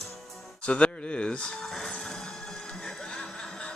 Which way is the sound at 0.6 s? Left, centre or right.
Centre.